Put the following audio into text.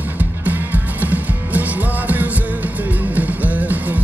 Os lábios em abertam.